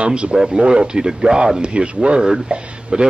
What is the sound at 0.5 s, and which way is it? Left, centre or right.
Speech, right.